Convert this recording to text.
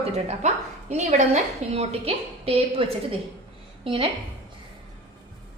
കൊടുത്തിട്ടുണ്ട്. അപ്പം ഇനി ഇവിടെ നിന്ന് ഇങ്ങോട്ടേക്ക് ടേപ്പ് വെച്ചിട്ട് ദേ ഇങ്ങനെ.